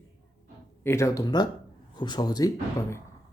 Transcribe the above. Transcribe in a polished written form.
এটাও তোমরা খুব সহজেই পাবে।